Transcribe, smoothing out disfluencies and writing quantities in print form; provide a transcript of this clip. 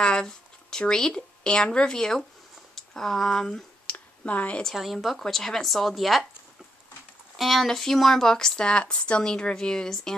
Have to read and review my Italian book, which I haven't sold yet, and a few more books that still need reviews.